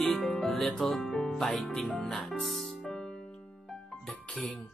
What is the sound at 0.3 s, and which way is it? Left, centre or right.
Music, centre.